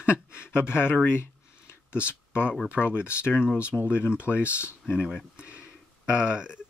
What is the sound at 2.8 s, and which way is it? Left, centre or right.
Speech, left.